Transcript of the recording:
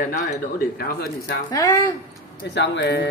Nó lại đỗ điểm cao hơn thì sao? Thế xong rồi.